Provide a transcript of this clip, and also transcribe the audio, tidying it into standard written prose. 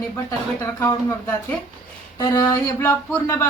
Butter बिटर खाऊन मग जाते. तर हे ब्लॉग पूर्ण.